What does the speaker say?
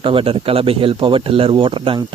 Rotavator, கலப்பைகள், power tiller, water tank.